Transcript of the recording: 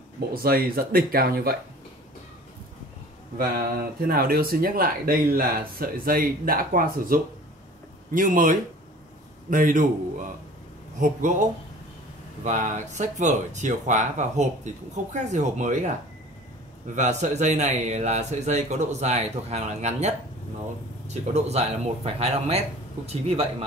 Bộ dây dẫn đỉnh cao như vậy. Và Thiên Hào Audio xin nhắc lại, đây là sợi dây đã qua sử dụng như mới, đầy đủ hộp gỗ và sách vở, chìa khóa và hộp thì cũng không khác gì hộp mới cả. Và sợi dây này là sợi dây có độ dài thuộc hàng là ngắn nhất, nó chỉ có độ dài là 1,25 m. Cũng chính vì vậy mà.